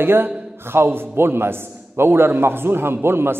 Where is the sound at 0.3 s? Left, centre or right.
Centre.